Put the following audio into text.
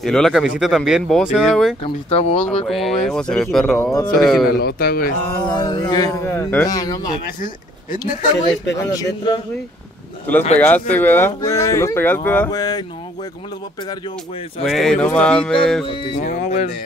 Y luego la camisita también, vos, ¿verdad, güey? Camisita vos, güey, ¿cómo ves? Se ve perrota, Es originalota, güey. ¿Qué? ¿Eh? No mames, es neta, güey. Se les pegan las letras, güey. Tú las pegaste, güey, ¿verdad? Tú las pegaste, ¿verdad? No, güey, no, güey. ¿Cómo las voy a pegar yo, güey? Güey, no mames. No, güey.